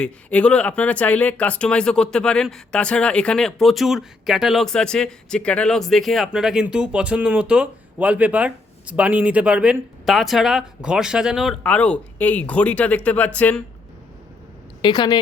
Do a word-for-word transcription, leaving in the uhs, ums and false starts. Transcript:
এগুলো আপনারা চাইলে কাস্টমাইজও করতে পারেন। তাছাড়া এখানে প্রচুর ক্যাটালগস আছে, যে ক্যাটালগস দেখে আপনারা কিন্তু পছন্দ মতো ওয়ালপেপার বানিয়ে নিতে পারবেন। তাছাড়া ঘর সাজানোর আরও এই ঘড়িটা দেখতে পাচ্ছেন এখানে।